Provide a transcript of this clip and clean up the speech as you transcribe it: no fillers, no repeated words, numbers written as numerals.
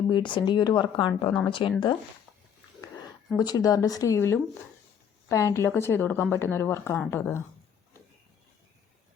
ബീഡ്സിന്റെ ഈ ഒരു വർക്കാണ് കേട്ടോ നമ്മൾ ചെയ്യുന്നത്. നമുക്ക് ചുരിദാറിന്റെ സ്ലീവിലും പാൻറ്റിലൊക്കെ ചെയ്ത് കൊടുക്കാൻ പറ്റുന്നൊരു വർക്കാണ് കേട്ടോ അത്.